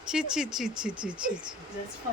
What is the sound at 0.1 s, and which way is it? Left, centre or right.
Speech, centre.